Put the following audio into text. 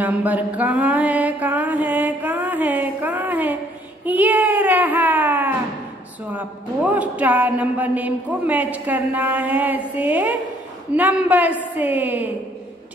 Number कहाँ है, कहाँ है, कहाँ है, कहाँ है? ये रहा। सो आपको star number name को मैच करना है ऐसे नंबर से।